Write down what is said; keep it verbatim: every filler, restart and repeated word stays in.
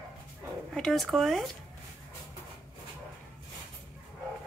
Are those good?